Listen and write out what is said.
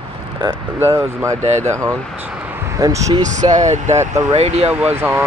That was my dad that honked. And she said that the radio was on.